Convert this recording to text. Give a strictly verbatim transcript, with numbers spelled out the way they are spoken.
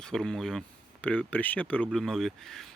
Формую прищепи, роблю нові.